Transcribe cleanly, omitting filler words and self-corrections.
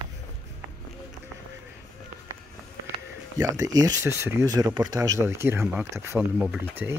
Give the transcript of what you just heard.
Ja, de eerste serieuze reportage dat ik hier gemaakt heb van de mobiliteit.